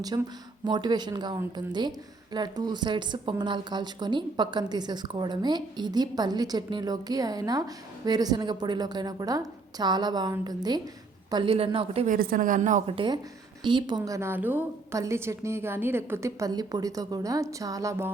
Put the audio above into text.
కొంచెం మోటివేషన్గా ఉంటుంది. ఇలా 2 సైడ్స్ పొంగనాలు కాల్చుకొని పక్కన తీసేసుకోవడమే. ఇది పల్లి చట్నీలోకి అయినా వేరుశనగ పొడిలోకైనా కూడా చాలా బాగుంటుంది. పల్లీలన్నా ఒకటే, వేరుశనగ అన్నా ఒకటే. ఈ పొంగనాలు పల్లి చట్నీ కానీ లేకపోతే పల్లి పొడితో కూడా చాలా బాగుంటుంది.